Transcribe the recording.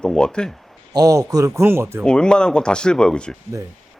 것 같아. 그런 것 같아요. 웬만한 건 다 실버야, 그치? 네.